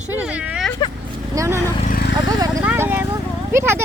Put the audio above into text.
শুনে যাই। নাও নাও নাও, পিঠা দে।